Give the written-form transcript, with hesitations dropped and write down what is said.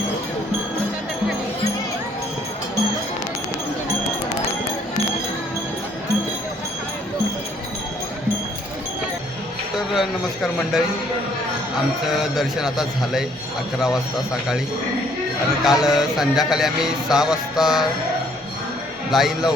तर नमस्कार मंडळी, आमचं दर्शन आता झालं आहे 11 वाजता सकाळी. कारण काल संध्याकाळी आम्ही 6 वाजता लाईनला.